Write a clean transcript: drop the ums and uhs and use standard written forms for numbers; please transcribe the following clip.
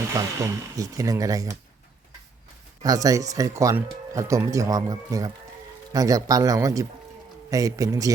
ตอนต้มอีกทีหนึ่งก็ได้ครับ ถ้าใส่ก่อนตอนต้มมันจะหอมครับนี่ครับ หลังจากปั่นแล้วก็จะ ให้เป็นจังซี่